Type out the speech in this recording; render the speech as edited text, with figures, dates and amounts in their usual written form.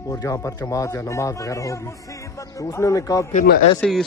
और जहाँ पर जमात या नमाज वगैरह होगी। तो उसने उन्हें कहा फिर ना ऐसे ही।